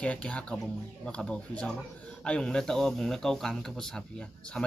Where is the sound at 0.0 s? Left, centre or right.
Centre.